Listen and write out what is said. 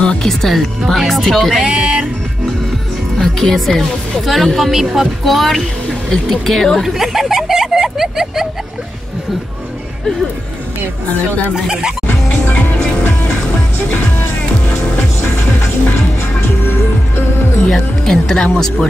Aquí está el box ticket. Aquí es el... Solo comí popcorn. El tiquero. A ver, dame. Ya entramos por